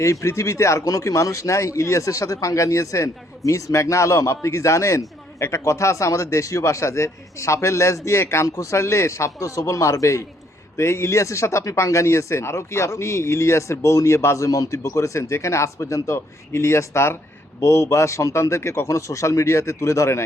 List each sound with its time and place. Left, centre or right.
0.0 s speech: left